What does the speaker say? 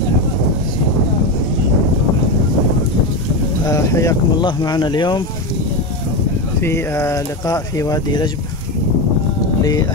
حياكم الله معنا اليوم في لقاء في وادي لجب.